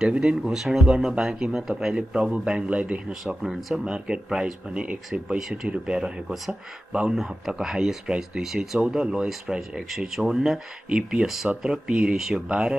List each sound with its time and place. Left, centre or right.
0.0 s a man's voice: centre
3.4 s speech: centre
3.8 s a man's voice: centre
5.9 s speech: centre
6.9 s speech: centre
9.3 s speech: centre